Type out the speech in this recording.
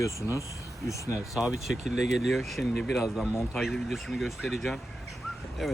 Biliyorsunuz üstüne sabit şekilde geliyor. Şimdi birazdan montajlı videosunu göstereceğim. Evet.